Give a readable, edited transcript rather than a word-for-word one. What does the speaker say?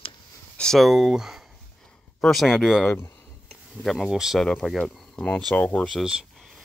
So first thing I do, I got my little setup. I'm on sawhorses.